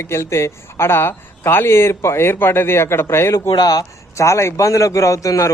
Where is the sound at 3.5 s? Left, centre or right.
Left.